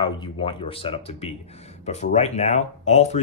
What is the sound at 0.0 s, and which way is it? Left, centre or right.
Speech, centre.